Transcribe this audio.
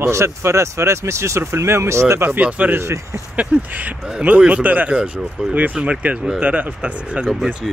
شد فراس فراس مش يشرب في الماء ومش يتبع فيه، يتفرج فيه. قوي في ال marquage. قوي في ال marquage، من الطرائف تاع سي خالد.